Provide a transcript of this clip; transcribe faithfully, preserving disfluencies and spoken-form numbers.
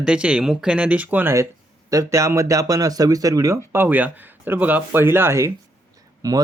सध्याचे मुख्य न्यायाधीश कोण आहेत? तर त्यामध्ये आपण सविस्तर व्हिडिओ पाहूया. तर बघा, पहिला आहे.